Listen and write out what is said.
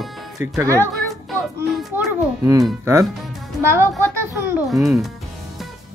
ঠিকঠাক ভালো করে পড়বো। তার বাবা কথা শুনবো।